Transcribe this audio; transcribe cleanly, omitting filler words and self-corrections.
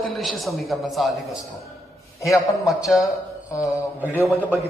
रेषीय समीकरणाचा आलेख असतो, हे आपण मागच्या व्हिडिओमध्ये बघितलं.